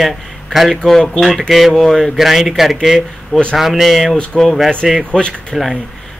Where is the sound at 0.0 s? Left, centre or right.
Centre.